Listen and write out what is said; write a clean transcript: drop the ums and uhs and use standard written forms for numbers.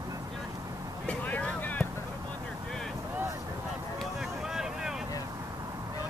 Higher again. Put him under. Good. Now throw that. Go at him now.